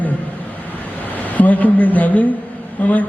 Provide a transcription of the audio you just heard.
আমার সঙ্গে যাবে, আমার।